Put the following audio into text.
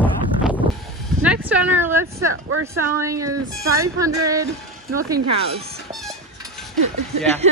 Next on our list that we're selling is 500 milking cows. Yeah.